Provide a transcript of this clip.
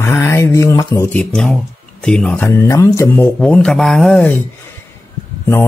Hai viên mắc nối tiếp nhau thì nó thành 5.1V các bạn ơi. Nó.